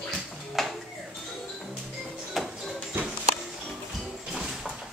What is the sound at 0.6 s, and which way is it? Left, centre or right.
Music, centre.